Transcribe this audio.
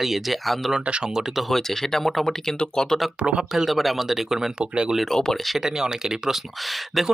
যে আন্দোলনটা সংগঠিত হয়েছে সেটা মোটামুটি কিন্তু কতটা প্রভাব ফেলতে পারে আমাদের রিক্রুটমেন্ট প্রক্রিয়াগুলির ওপরে, সেটা নিয়ে অনেকেরই প্রশ্ন। দেখুন।